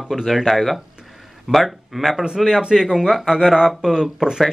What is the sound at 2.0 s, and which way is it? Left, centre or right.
Speech, centre.